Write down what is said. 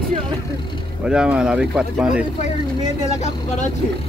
Oh yeah, man, a big fat man there. Fire remain there like a coconut tree.